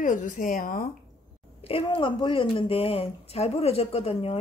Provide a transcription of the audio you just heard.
불려주세요. 1분간 불렸는데 잘 불어졌거든요.